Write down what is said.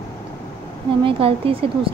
मैं गलती से दूसरा।